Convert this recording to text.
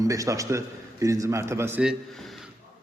15 daşlı birinci mərtəbəsi.